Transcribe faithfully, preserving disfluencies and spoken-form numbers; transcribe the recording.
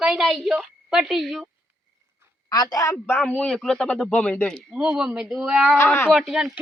કઈ ના ગયો, પટી ગયું. આ તો આમ બા હું એકલો તમે તો ભમાઈ દઈ. હું ગમે તું આ ટોટિયાને.